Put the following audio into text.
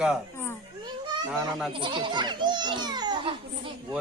నాన్న నాకు గుర్తొచ్చిందక్క.